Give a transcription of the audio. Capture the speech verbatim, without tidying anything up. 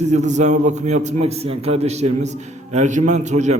Yıldızname bakımı yaptırmak isteyen kardeşlerimiz Ercüment Hocam.